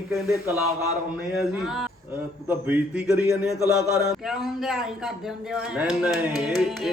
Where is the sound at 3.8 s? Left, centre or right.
Left.